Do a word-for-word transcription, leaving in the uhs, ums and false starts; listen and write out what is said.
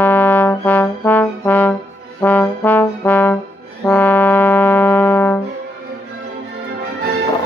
(no speech)